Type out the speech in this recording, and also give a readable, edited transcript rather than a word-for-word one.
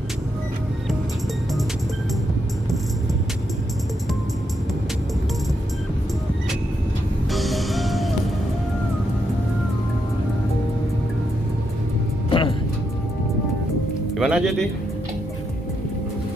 Gimana aja deh?